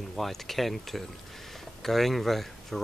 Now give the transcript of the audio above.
White Cantern, going the